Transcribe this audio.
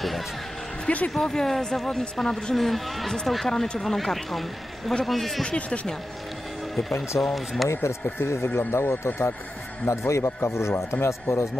W pierwszej połowie zawodnik z pana drużyny został ukarany czerwoną kartką. Uważa pan, że słusznie, czy też nie? Wie pani co, z mojej perspektywy wyglądało to tak na dwoje babka wróżyła. Natomiast po rozmowie